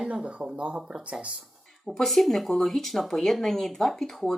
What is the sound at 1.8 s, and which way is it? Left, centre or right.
Speech, centre.